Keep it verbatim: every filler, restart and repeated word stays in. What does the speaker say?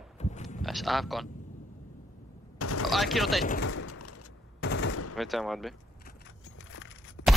Yes, I have gone. I kill rotation. Wait time might be.